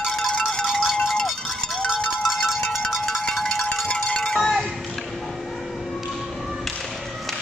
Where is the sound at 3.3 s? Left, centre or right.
Centre.